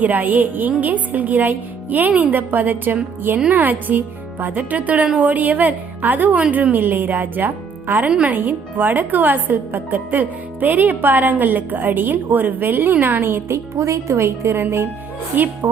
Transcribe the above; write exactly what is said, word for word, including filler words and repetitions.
எங்கே செல்கிறாய்? ஏன் இந்த பதற்றம்? என்ன ஆச்சு? பதற்றத்துடன் ஓடியவர், அது ஒன்றும் இல்லை ராஜா. அரண்மனையின் வடக்கு வாசல் பக்கத்தில் பெரிய பாறாங்கல்லுக்கு அடியில் ஒரு வெள்ளி நாணயத்தை புதைத்து வைத்திருந்தேன். இப்போ.